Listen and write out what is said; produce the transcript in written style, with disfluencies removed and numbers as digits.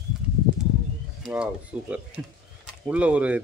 Wow, super. உள்ள ஒரு